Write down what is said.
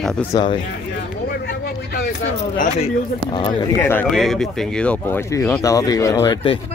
Ya tú sabes. Ah, sí. Ah, mira, aquí está aquí el distinguido Pochi. No estaba bueno verte.